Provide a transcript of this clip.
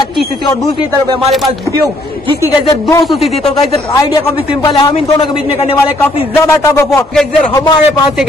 25 CC और दूसरी तरफ है हमारे पास ड्यूक जिसकी गाइस 200 सीसी। तो गाइस आइडिया काफी सिंपल है, हम इन दोनों के बीच में करने वाले काफी ज्यादा tug of war. Guys हमारे पास एक।